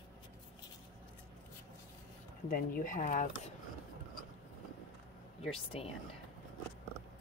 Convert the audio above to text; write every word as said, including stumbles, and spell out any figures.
And then you have your stand.